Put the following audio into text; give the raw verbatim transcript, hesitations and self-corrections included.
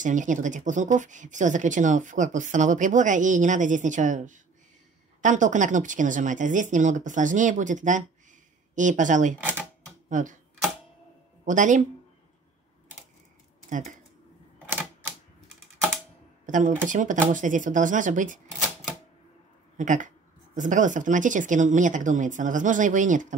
У них нет вот этих ползунков, все заключено в корпус самого прибора, и не надо здесь ничего. Там только на кнопочки нажимать, а здесь немного посложнее будет, да? И, пожалуй, вот. Удалим. Так. Потому, почему? Потому что здесь вот должна же быть, ну как, сброс автоматически, ну, мне так думается, но, возможно, его и нет. Потому